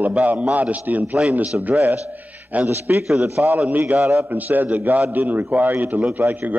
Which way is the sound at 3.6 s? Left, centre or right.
Right.